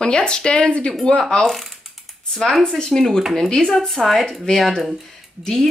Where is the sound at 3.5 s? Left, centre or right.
Centre.